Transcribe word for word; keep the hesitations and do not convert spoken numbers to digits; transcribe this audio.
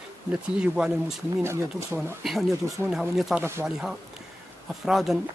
التي يجب على المسلمين أن يدرسونها أن يدرسونها وأن يتعرفوا عليها أفرادا.